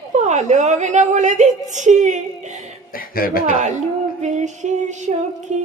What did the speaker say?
ভালো হবে না বলে দিচ্ছি। ভালোবেসে সখী।